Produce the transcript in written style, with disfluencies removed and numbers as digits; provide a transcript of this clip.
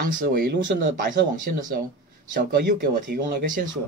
当时我一路顺着白色网线的时候，小哥又给我提供了个线索。